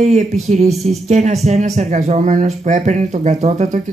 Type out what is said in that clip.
Οι επιχειρήσεις και ένας-ένας εργαζόμενος που έπαιρνε τον κατώτατο και